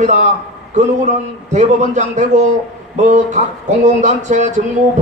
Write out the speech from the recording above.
그 누구는 대법원장 되고 뭐 각 공공단체 정무.